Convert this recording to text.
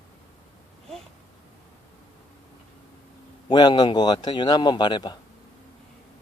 왜 안 간 거 같아? 유나 한번 말해봐.